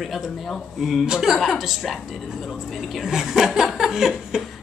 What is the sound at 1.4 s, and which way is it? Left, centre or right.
Speech, centre.